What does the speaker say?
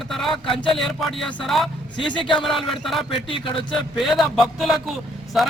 పెడతారా, కంచెలు ఏర్పాటు చేస్తారా, సీసీ కెమెరాలు పెడతారా? పెట్టి ఇక్కడ వచ్చే పేద భక్తులకు.